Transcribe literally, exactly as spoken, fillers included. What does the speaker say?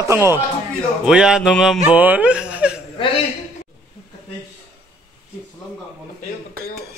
Tango. Uya nungam bol. Ready?